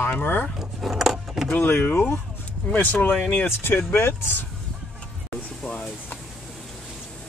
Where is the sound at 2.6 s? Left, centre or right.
Left.